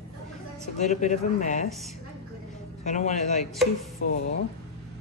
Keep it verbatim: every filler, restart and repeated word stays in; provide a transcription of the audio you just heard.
It's a little bit of a mess. So I don't want it like too full.